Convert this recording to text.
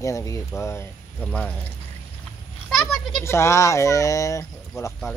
Ngene iki bae, lemah. Sahabat bikin Isa bolak-balik.